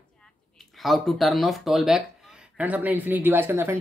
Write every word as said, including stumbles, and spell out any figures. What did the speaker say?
How to turn off talk back. Friends अपने Infinix device के अंदर friend.